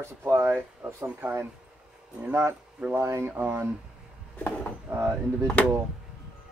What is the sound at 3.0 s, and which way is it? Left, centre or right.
Speech, right.